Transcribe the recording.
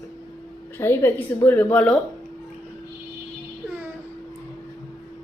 শারিফা কিছু বলবে, বলো।